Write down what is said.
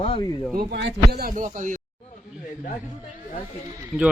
જો.